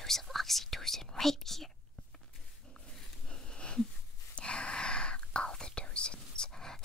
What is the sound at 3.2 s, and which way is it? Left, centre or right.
Wheeze, left.